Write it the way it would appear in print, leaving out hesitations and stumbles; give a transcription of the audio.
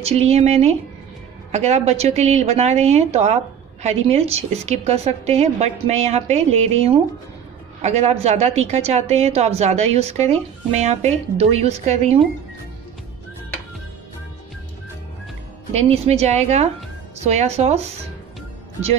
ली है मैंने। अगर आप बच्चों के लिए बना रहे हैं तो आप हरी मिर्च स्किप कर सकते हैं, बट मैं यहाँ पे ले रही हूँ। अगर आप ज़्यादा तीखा चाहते हैं तो आप ज़्यादा यूज़ करें। मैं यहाँ पे 2 यूज़ कर रही हूँ। Then इसमें जाएगा सोया सॉस, जो